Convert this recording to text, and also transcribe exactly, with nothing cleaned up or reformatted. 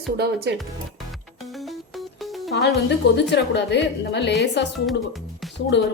சூடாக வச்சு எடுத்துக்குவோம். பால் வந்து கொதிச்சிடக்கூடாது. இந்த மாதிரி லேசாக சூடு சூடு வரும்.